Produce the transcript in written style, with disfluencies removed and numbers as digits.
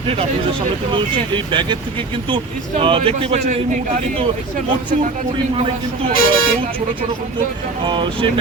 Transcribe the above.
আপনাদের সামনে তুলে ধরছি। এই ব্যাগের থেকে কিন্তু দেখতে পাচ্ছেন এই মুহূর্তে কিন্তু প্রচুর পরিমাণে কিন্তু বহু ছোট ছোট কিন্তু সেই।